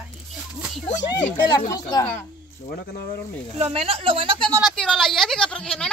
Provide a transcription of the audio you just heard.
Uy, el azúcar. Lo bueno que no va a haber hormigas. Lo bueno que no la tiró la Jessica, porque no.